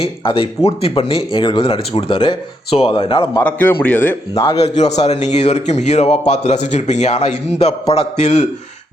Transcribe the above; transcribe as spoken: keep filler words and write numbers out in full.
அதை பூர்த்தி பண்ணி எங்களுக்கு வந்து நடிச்சு கொடுத்தாரு. ஸோ அதை என்னால் மறக்கவே முடியாது. நாகார்ஜுனா சாரை நீங்கள் இது வரைக்கும் ஹீரோவாக பார்த்து ரசிச்சிருப்பீங்க. ஆனால் இந்த படத்தில்.